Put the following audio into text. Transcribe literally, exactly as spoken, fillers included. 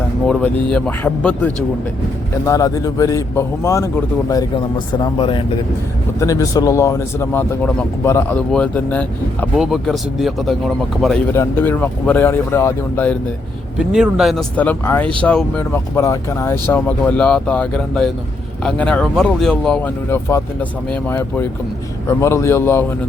അങ്ങോട്ട് വലിയ മഹബത്ത് വെച്ചുകൊണ്ട്, എന്നാൽ അതിലുപരി ബഹുമാനം കൊടുത്തുകൊണ്ടായിരിക്കണം നമ്മൾ സലാം പറയേണ്ടത്. മുത്തുനബി സല്ലല്ലാഹു അലൈഹി വസല്ലമ തങ്ങളുടെ മക്ബറ, അതുപോലെ തന്നെ അബൂബക്കർ സിദ്ദീഖ് തങ്ങളുടെ മക്ബറ, ഇവർ രണ്ടുപേരും മക്ബറയാണ് ഇവിടെ ആദ്യം ഉണ്ടായിരുന്നത്. പിന്നീടുണ്ടായിരുന്ന സ്ഥലം ആയിഷ ഉമ്മയുടെ മക്ബറ ആക്കാൻ ആയിഷ ഉമ്മക്ക് വല്ലാത്ത ആഗ്രഹം ഉണ്ടായിരുന്നു. അങ്ങനെ ഉമർ റളിയല്ലാഹു അൻഹു വഫാത്തിന്റെ സമയമായപ്പോഴേക്കും ഉമർ റളിയല്ലാഹു അൻഹു.